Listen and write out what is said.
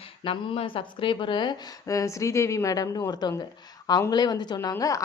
நம்ம சப்ஸ்கிரைபரு ஸ்ரீதேவி மேடம்னு ஒருத்தவங்க, அவங்களே வந்து சொன்னாங்க.